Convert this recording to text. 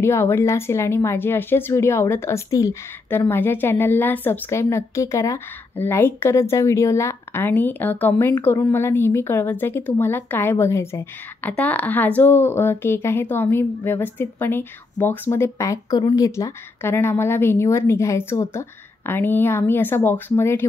Video आवडला असेल आणि माझे असेच व्हिडिओ आवडत असतील तर माझ्या चॅनलला सबस्क्राईब नक्की करा, लाईक करत जा व्हिडिओला आणि कमेंट करून मला नेहमी कळवत जा की तुम्हाला काय बघायचं आहे. आता हा जो केक आहे तो आम्ही व्यवस्थितपणे बॉक्समध्ये पॅक करून घेतला, कारण आम्हाला व्हेन्यूवर निघायचं होतं आणि आम्ही असा बॉक्समध्ये ठेवून.